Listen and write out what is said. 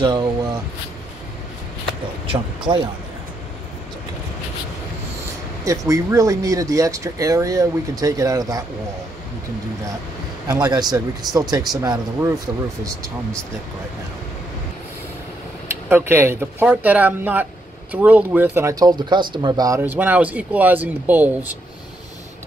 So, got a chunk of clay on there. It's okay. If we really needed the extra area, we can take it out of that wall. We can do that. And like I said, we could still take some out of the roof. The roof is tons thick right now. Okay, the part that I'm not thrilled with, and I told the customer about it, is when I was equalizing the bowls,